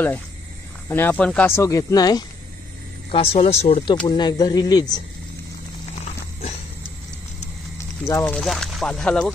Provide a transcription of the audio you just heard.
आणि आपण कासव घेत नाही, कासवाला सोडतो पुन्हा एकदा रिलीज. जा बाबा जा, पालाला बघ.